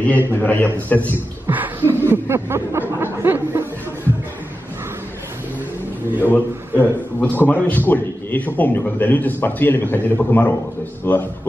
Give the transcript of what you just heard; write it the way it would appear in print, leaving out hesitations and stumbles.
Влияет на вероятность отсидки. Вот в Комарове школьники. Я еще помню, когда люди с портфелями ходили по Комарову. То есть была